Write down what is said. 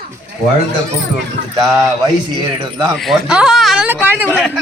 குழந்தை கூப்பிட்டு வந்துட்டா வயசு ஏறிடும் தான் குழந்தை. ஓ, அதனால குழந்தை.